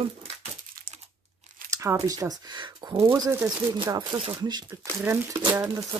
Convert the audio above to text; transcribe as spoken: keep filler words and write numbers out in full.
Habe ich das Große, deswegen darf das auch nicht getrennt werden. Das